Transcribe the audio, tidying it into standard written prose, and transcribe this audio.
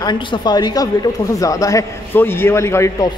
And जो safari का wait है वो थोड़ा सा ज़्यादा है, तो ये वाली गाड़ी टॉप।